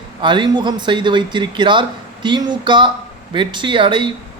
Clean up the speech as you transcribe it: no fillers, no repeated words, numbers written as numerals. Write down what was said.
அறிமுகம் செய்து வைத்திருக்கிறார். திமுக வெற்றி அடை.